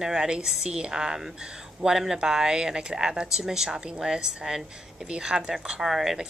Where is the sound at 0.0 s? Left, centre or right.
Centre.